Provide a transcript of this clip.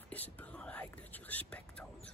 Is het belangrijk dat je respect toont.